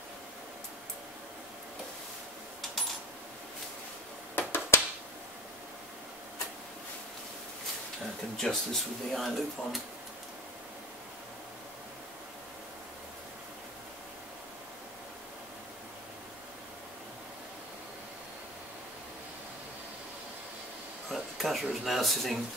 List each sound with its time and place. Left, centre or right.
4.4 s a sound: left
8.4 s speech: centre
21.1 s speech: centre